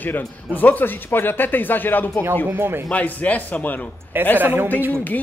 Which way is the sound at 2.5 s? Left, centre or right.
Right.